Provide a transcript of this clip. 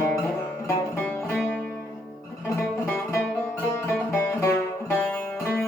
(no speech)